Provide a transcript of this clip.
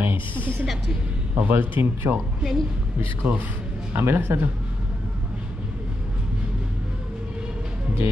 Nice. Macam sedap je. Ovaltine chalk. Nak ni. Biscoff. Ambillah satu.